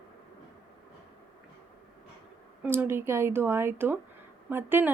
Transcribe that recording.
ನೋಡಿ, ಈಗ ಇದು ಆಯಿತು. ಮತ್ತು.